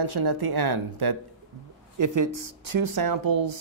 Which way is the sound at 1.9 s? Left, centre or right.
Right.